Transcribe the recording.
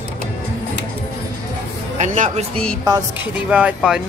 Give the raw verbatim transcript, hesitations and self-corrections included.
And that was the Buzz Kiddie Ride by